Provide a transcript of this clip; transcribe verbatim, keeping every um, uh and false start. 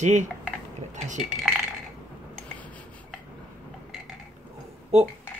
그래, 다시. 오!